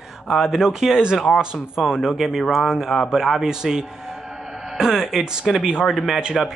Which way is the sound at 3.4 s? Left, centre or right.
Centre.